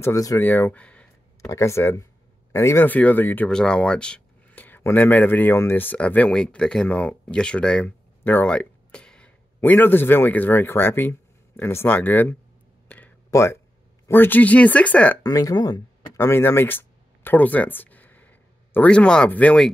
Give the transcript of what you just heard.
Of this video, like I said, and even a few other YouTubers that I watch, when they made a video on this event week that came out yesterday, they were like, we know this event week is very crappy and it's not good, but where's GTA 6 at? I mean, come on. I mean, that makes total sense. The reason why event week